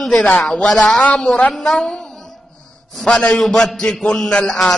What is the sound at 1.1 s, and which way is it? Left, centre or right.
Speech, left.